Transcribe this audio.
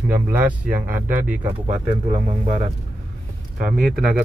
19 yang ada di Kabupaten Tulang Bawang Barat. Kami tenaga